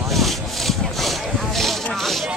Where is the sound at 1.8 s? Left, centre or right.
Centre.